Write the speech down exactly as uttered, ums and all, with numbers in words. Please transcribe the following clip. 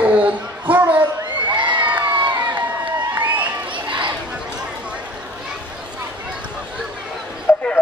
Gordon.